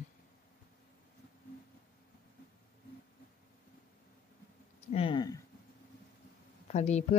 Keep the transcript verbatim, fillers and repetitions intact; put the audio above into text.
อ่า พอดีเพื่อน